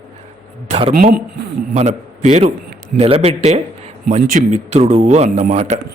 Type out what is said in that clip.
ధర్మం మన పేరు నిలబెట్టే మంచి మిత్రుడు అన్నమాట.